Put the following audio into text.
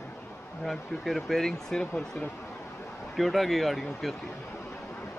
यहाँ, क्योंकि रिपेयरिंग सिर्फ और सिर्फ टोयोटा की गाड़ियों की होती है।